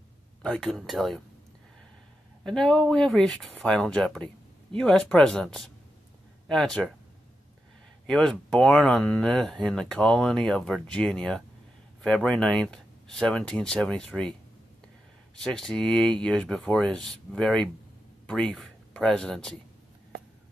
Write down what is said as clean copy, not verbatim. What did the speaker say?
I couldn't tell you. And now we have reached Final Jeopardy. U.S. Presidents. Answer. He was born in the colony of Virginia, February 9th, 1773, 68 years before his very brief presidency.